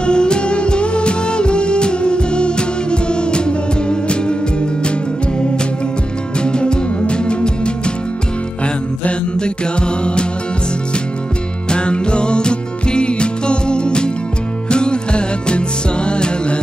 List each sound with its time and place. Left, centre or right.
0.0 s music: left
6.4 s music: left
9.4 s music: left
11.7 s music: left